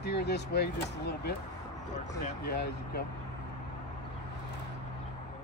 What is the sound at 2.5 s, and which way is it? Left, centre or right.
Speech, left.